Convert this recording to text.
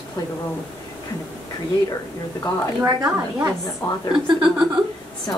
Play the role of kind of creator. You're the god. You are God, yes. And the author is the god. So.